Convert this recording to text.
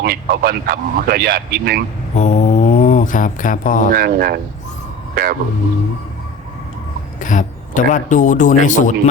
นี่เขาก็ทำมารยาทนิดนึง โอ้ครับครับพ่อ ครับ อืม ครับ แต่ว่าดูในสูตร